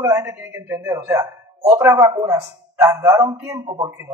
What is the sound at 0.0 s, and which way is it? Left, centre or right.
A man's voice, centre.